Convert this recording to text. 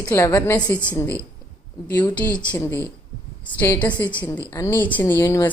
Cleverness ఇచ్చింది, beauty ఇచ్చింది, status ఇచ్చింది, అన్నీ ఇచ్చింది యూనివర్స్.